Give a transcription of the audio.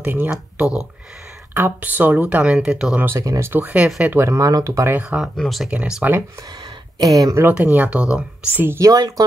Tenía todo. Absolutamente todo. No sé quién es tu jefe, tu hermano, tu pareja, no sé quién es, ¿vale? Lo tenía todo. Siguió el